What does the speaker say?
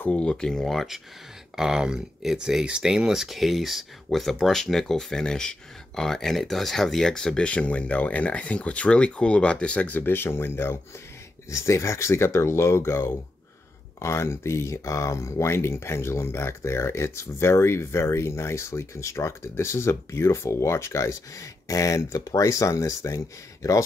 Cool looking watch. It's a stainless case with a brushed nickel finish, and it does have the exhibition window. And I think what's really cool about this exhibition window is they've actually got their logo on the winding pendulum back there. It's very, very nicely constructed. This is a beautiful watch, guys. And the price on this thing, it also